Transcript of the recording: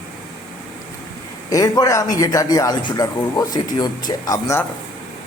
এরপরে আমি যেটা নিয়ে আলোচনা করব সেটি হচ্ছে আপনার